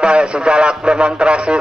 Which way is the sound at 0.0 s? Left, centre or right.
Right.